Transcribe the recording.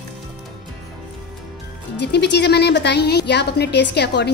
जितनी भी चीज़ें मैंने बताई हैं ये आप अपने टेस्ट के अकॉर्डिंग।